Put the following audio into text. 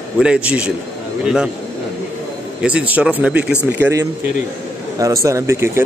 ولاية جيجل. ولاية جيجل. يا سيدي تشرفنا بك، الاسم الكريم؟ كريم. أهلا وسهلا بك يا كريم.